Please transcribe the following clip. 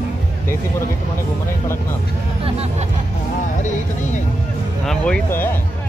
देसी मुर्गी तुम्हारे घूम रहे हैं कड़कनाथ। हाँ, अरे यही तो नहीं है। हाँ वही तो है।